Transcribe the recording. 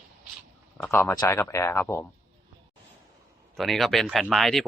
แล้วก็มาใช้กับแอร์ครับผม ตัวนี้ก็เป็นแผ่นไม้ที่